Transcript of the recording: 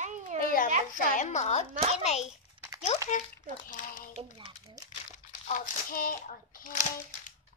Bây giờ mình sẽ mở cái này trước ha. Ok. Em làm nữa. Ok.